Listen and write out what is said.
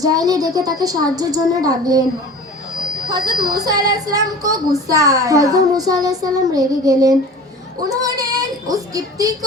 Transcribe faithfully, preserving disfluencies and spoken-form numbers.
Israeli দেখে তাকে সাহায্যের জন্য ডাকলেন। हज़रत मूसा अलैहिस्सलाम को गुस्सा आया। হযরত মুসা আলাইহিস সালাম রেগে গেলেন। उन्होंने उस किब्ती।